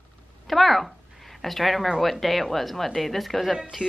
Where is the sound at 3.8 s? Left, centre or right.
Right.